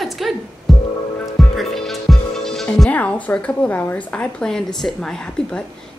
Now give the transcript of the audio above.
It's good. Perfect. And now, for a couple of hours, I plan to sit my happy butt